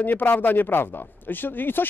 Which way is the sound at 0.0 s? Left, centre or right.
Left.